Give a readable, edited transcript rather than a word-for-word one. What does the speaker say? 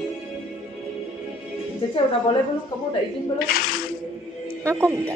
Cece udah boleh belum? Kamu udah izin belum? Aku.